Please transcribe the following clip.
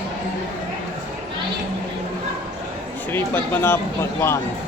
श्री पद्मनाभ भगवान.